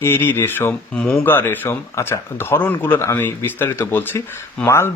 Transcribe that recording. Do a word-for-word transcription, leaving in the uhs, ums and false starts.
এরি রেশম, মুগা রেশম। আচ্ছা, ধরনগুলোর আমি বিস্তারিত বলছি। মাল।